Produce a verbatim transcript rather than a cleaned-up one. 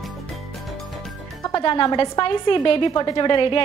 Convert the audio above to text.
അപ്പോൾ അതാ നമ്മുടെ spicy baby potato ഇവിടെ റെഡി.